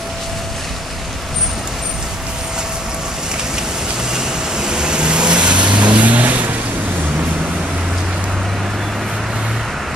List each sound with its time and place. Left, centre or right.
4.1 s vehicle: centre; by 6.5 s right